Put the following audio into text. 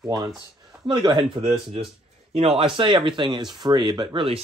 Once. I'm going to go ahead and for this and just, you know, I say everything is free, but really